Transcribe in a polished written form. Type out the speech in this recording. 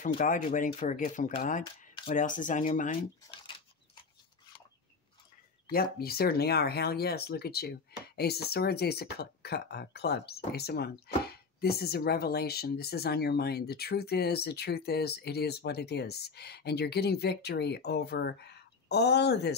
From God. You're waiting for a gift from God. What else is on your mind? Yep, you certainly are. Hell yes, look at you. Ace of Swords, Ace of Clubs, Ace of Wands. This is a revelation. This is on your mind. The truth is, it is what it is. And you're getting victory over all of this.